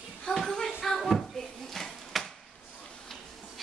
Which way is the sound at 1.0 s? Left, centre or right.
Centre.